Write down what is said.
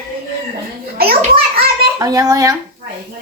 อายุอ้วนอ้อยไป เอายังเอายัง